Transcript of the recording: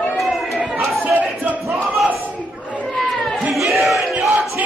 I said it's a promise to you and your children.